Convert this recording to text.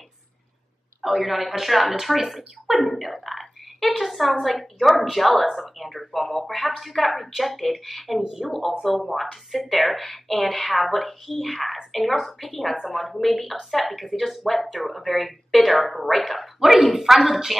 Oh, you're not an attorney, so you wouldn't know that. It just sounds like you're jealous of Andrew Cuomo. Perhaps you got rejected and you also want to sit there and have what he has. And you're also picking on someone who may be upset because they just went through a very bitter breakup. What are you, friends with